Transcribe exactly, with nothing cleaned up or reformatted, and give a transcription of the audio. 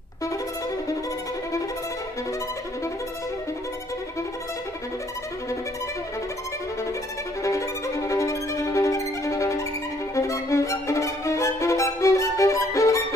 (no speech)